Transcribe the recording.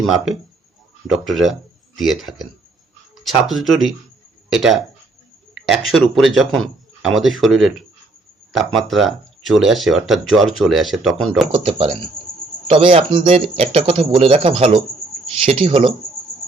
মাপে ডক্টররা দিয়ে থাকেন। সাপোজিটরি এটা 100-র উপরে যখন আমাদের শরীরের তাপমাত্রা চলে আসে, অর্থাৎ জ্বর চলে আসে, তখন করতে পারেন। তবে আপনাদের একটা কথা বলে রাখা ভালো, সেটি হলো